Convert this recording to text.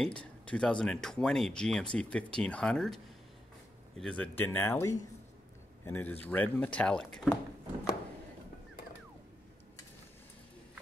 2020 GMC 1500. It is a Denali and it is red metallic.